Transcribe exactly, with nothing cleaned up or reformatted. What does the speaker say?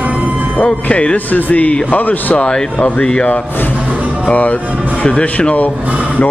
Okay, this is the other side of the uh, uh, traditional North.